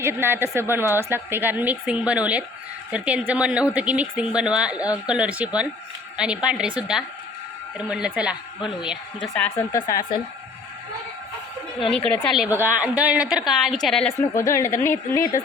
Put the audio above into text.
ना तसं बनवावंच लागते, कारण मिक्सिंग बनवलेत. तर त्यांचं म्हणणं होतं की मिक्सिंग बनवा कलरची पण आणि पांढरीसुद्धा. तर म्हणलं चला बनवूया, जसं असन तसं असन. आणि इकडं चालले बघा दळणं तर का विचारायलाच नको, दळणं तर नेतच.